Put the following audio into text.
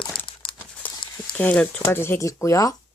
이렇게 12가지 색이 있고요.